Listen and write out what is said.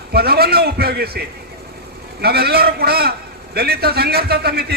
ಪದವನ್ನು ಉಪಯೋಗಿಸಿ ನಾವೆಲ್ಲರೂ ಕೂಡ ದಲಿತ ಸಂಘರ್ಷ ಸಮಿತಿ.